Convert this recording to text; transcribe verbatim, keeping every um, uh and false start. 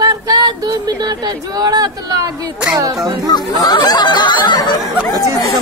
का दो मिनट जोड़त लागी। पच्चीस।